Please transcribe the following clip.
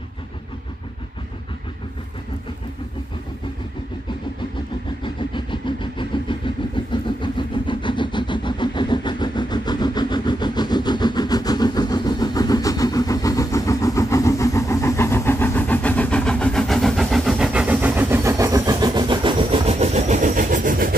(no speech)